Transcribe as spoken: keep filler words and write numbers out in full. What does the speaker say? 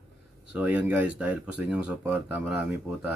So ayun guys, dahil po sa inyong suporta, marami po tayo.